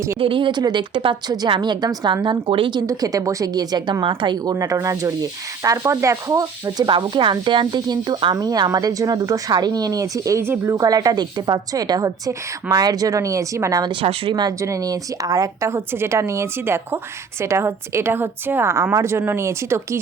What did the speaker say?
দেরি হয়ে গেছিলো, দেখতে পাচ্ছ যে আমি একদম স্নান ধান করেই কিন্তু খেতে বসে গিয়েছি, একদম মাথায় ওড়না টোড়না জড়িয়ে। তারপর দেখো হচ্ছে বাবুকে আনতে আনতে কিন্তু আমি আমাদের জন্য দুটো শাড়ি নিয়ে নিয়েছি। এই যে ব্লু কালারটা দেখতে পাচ্ছ, এটা হচ্ছে মায়ের জন্য নিয়েছি, মানে আমাদের শাশুড়ি মায়ের জন্য নিয়েছি। আর একটা হচ্ছে যেটা নিয়েছি দেখো, সেটা হচ্ছে এটা হচ্ছে আমার জন্য নিয়েছি। তো কি।